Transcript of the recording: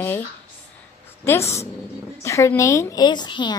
Her name is Hannah.